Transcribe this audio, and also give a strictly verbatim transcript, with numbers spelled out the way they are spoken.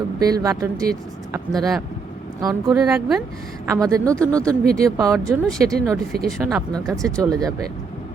Bell বাটনটি আপনারা on করে রাখবেন। আমাদের নতুন নতুন ভিডিও পাওয়ার জন্য সেটির নোটিফিকেশন আপনার কাছে চলে যাবে।